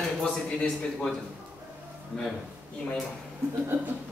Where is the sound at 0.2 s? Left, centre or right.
Centre.